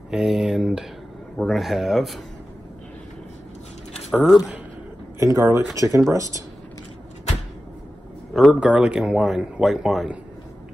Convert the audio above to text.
And we're gonna have herb and garlic chicken breast, herb, garlic, and wine, white wine.